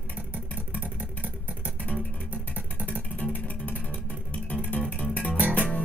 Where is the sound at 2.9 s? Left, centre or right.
Left.